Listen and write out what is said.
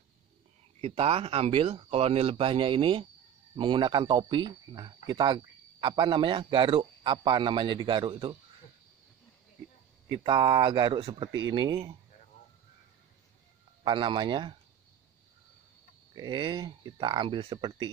Kita ambil koloni lebahnya ini menggunakan topi. Nah, kita apa namanya? Garuk, apa namanya digaruk itu? Kita garuk seperti ini. Apa namanya? Oke, kita ambil seperti